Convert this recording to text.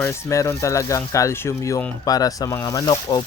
Meron talagang calcium yung para sa mga manok o